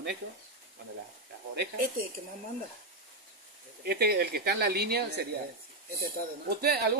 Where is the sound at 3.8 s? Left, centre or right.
Right.